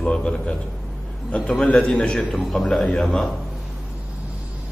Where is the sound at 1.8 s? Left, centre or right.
Left.